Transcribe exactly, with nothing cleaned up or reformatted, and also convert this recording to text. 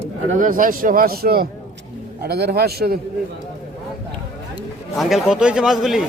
আট হাজার চারশো পাঁচশো, আট হাজার পাঁচশো। আঙ্কেল, কত হয়েছে মাছগুলি?